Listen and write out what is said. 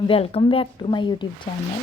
Welcome back to my YouTube channel.